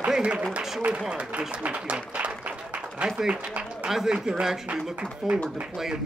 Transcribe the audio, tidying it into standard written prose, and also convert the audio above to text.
They have worked so hard this weekend. I think they're actually looking forward to playing.